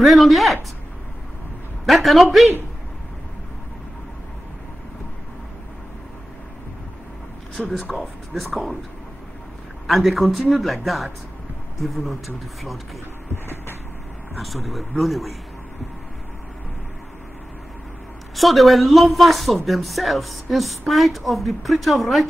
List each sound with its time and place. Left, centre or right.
0.0 s a man's voice: centre
1.9 s a man's voice: centre
7.5 s speech: centre
9.8 s a man's voice: centre
14.4 s a man's voice: centre
18.3 s a man's voice: centre